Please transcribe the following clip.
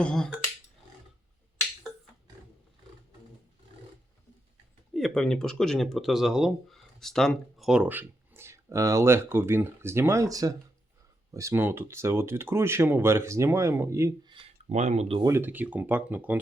Є певні пошкодження, проте загалом стан хороший. Легко він знімається. Ось ми отут це от відкручуємо, верх знімаємо і маємо доволі таки компактну.